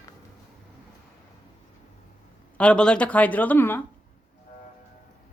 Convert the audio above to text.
Arabaları da kaydıralım mı?